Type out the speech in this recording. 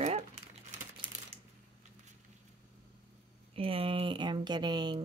I am getting